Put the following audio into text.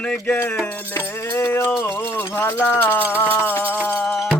গেলে ও ভালা।